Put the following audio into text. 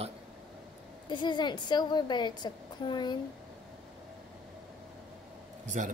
This isn't silver, but it's a coin. Is that a